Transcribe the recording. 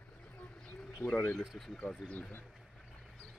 पूरा railway station Qazigund है।